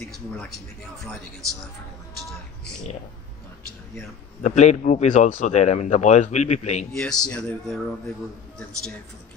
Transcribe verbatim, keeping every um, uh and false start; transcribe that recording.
Think it's more likely maybe on Friday against South Africa than today. Yeah. But uh, yeah. The plate group is also there. I mean, the boys will be playing. Yes, yeah, they they they will they will stay for the.